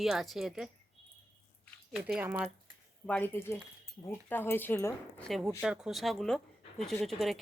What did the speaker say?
আছে এতে। এতে আমার বাড়িতে যে ভুট্টা হয়েছিল সে ভুট্টার খোসাগুলো কুচি কুচি করে।